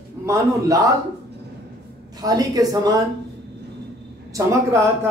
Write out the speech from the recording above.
मानो लाल थाली के समान चमक रहा था।